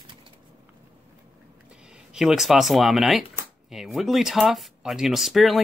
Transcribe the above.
Helix Fossil Ammonite, a Wigglytuff, Audino Spirit Link.